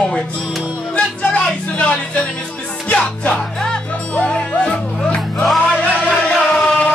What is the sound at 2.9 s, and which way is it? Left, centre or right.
Music, centre.